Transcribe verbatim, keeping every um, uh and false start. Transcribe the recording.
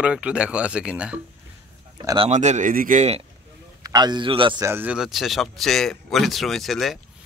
একটু দেখো আছে কিনা। আর আমাদের এদিকে আজিজুল আছে, আজিজুল হচ্ছে সবচেয়ে পরিশ্রমী ছেলে।